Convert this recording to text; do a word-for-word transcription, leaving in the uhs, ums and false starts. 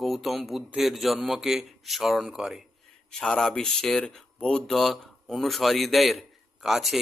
গৌতম বুদ্ধের জন্মকে স্মরণ করে। সারা বিশ্বের বৌদ্ধ অনুসারীদের কাছে।